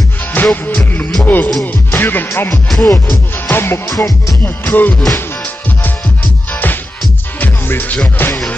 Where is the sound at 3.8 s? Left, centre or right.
Left.